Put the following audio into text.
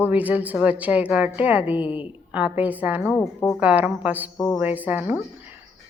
Whistles వచ్చాయి కాబట్టి అది ఆపేసాను. ఉప్పు, కారం, పసుపు వేసాను.